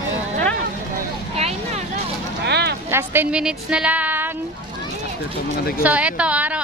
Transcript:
Tara, kain na. Last 10 minutes na lang. So, ito, araw.